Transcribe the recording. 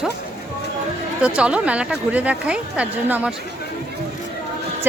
তো চলো মেলাটা ঘুরে দেখাই, তার জন্য আমার।